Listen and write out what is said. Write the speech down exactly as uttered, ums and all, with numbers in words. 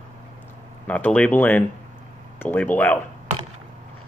Not the label in, the label out.